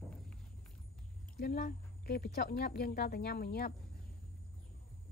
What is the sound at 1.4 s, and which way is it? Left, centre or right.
A woman's voice, left.